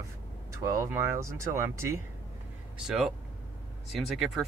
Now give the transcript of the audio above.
12 miles until empty. So, seems like a perfect